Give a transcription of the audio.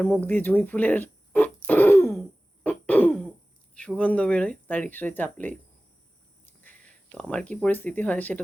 মুখ দিয়ে জুঁই ফুলের সুগন্ধ বেরোয় তার রিক্সায় চাপলেই। তো আমার কি পরিস্থিতি হয় সেটা।